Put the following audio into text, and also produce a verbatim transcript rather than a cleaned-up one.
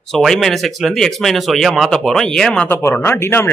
So Y minus எக்ஸ்ல இருந்து X minus ஒய்யா மாத்த போறோம். ஏன் மாத்த போறோம்னா டினாமினேட்டர்.